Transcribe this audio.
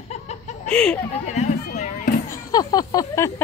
Okay, that was hilarious.